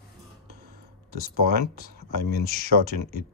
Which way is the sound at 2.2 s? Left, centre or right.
Left.